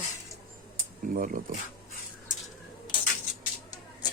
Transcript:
ভালো তো।